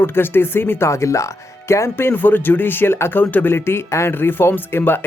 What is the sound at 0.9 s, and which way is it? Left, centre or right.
Speech, left.